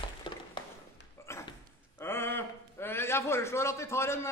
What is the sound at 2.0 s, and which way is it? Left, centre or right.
A man's voice, centre.